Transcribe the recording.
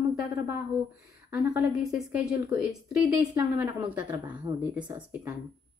Magtatrabaho. Ang nakalagay sa schedule ko is 3 days lang naman ako magtatrabaho dito sa ospital.